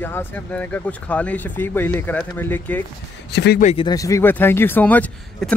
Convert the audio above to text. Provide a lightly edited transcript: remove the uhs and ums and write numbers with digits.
यहाँ से हमने कहा कुछ खा लें, शफीक भाई लेकर आए थे मेरे लिए केक। शफीक भाई कितने, शफीक भाई thank you so much. इतना।